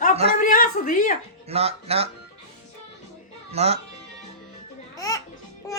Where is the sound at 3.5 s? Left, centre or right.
Centre.